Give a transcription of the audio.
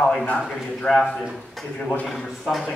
Probably not going to get drafted if you're looking for something.